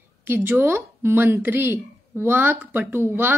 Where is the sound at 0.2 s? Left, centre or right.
Right.